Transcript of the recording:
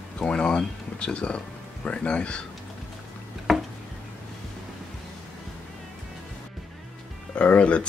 going on, which is very nice. Alright, let's